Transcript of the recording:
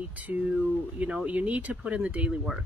You need to put in the daily work.